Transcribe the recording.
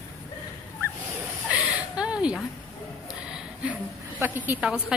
Ah, yeah. Pakikita ko sa